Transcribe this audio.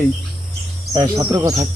সতর্ক।